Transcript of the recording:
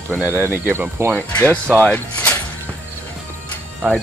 At any given point. This side, I